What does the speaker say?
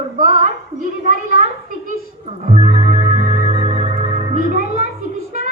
বর গিরিধারী লাল শ্রীকৃষ্ণ। গিরিধারী লাল শ্রীকৃষ্ণ।